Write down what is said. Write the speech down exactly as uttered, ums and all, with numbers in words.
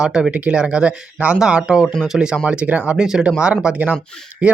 Auto விட்டு கீழே இறங்காத, நான் தான் ஆட்டோ ஓட்டணும்னு சொல்லி சமாளிச்சுக்கிறேன் அப்படின்னு சொல்லிட்டு மாறன் பார்த்தீங்கன்னா.